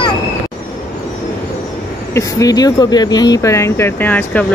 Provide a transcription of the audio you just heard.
इस वीडियो को भी अब यहीं पर एंड करते हैं। आज का।